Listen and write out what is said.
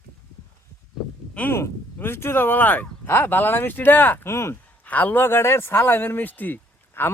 মিষ্টিটা বলাই। হ্যাঁ, বালানা মিষ্টিটা। হালুয়া গাড়ের সালামের মিষ্টি।